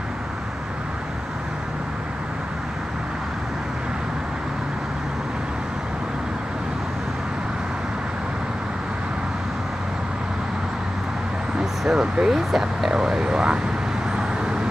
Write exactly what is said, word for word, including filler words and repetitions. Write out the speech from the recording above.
Nice little breeze up there where you are.